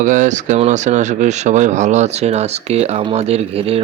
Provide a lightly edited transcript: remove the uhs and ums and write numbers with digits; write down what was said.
Guys, কেমন আছেন? আশা করি সবাই ভালো আছেন। আজকে আমাদের ঘেরের